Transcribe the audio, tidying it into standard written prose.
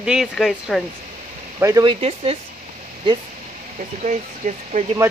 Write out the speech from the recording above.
These guys, friends. By the way, this is guys just pretty much.